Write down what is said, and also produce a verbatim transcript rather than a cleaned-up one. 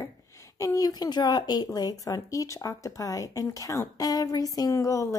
And you can draw eight legs on each octopi and count every single leg.